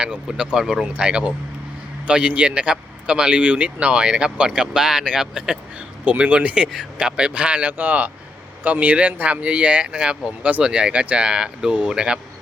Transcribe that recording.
ของคุณนครวรงค์ไทยครับผม ก็เย็นๆนะครับ ก็มารีวิวนิดหน่อยนะครับ ก่อนกลับบ้านนะครับ ผมเป็นคนที่กลับไปบ้านแล้ว ก็มีเรื่องทำเยอะแยะนะครับ ผมก็ส่วนใหญ่ก็จะดูนะครับ